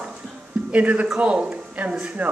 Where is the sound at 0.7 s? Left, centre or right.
Right.